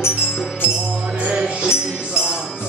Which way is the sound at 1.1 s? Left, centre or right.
Right.